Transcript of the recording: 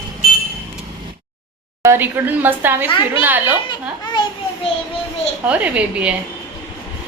तर इकडून मस्त आम्ही फिरून आलो. हा? हो रे, बेबी आहे.